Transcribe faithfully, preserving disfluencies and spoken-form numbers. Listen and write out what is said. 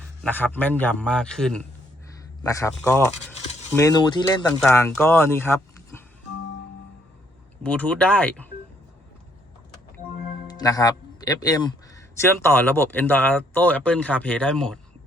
นะครับ แม่นยำมากขึ้น นะครับ ก็ เมนูที่เล่นต่างๆ ก็นี่ครับ บลูทูธได้ นะครับ FM เชื่อมต่อระบบ Android Auto Apple CarPlay ได้หมด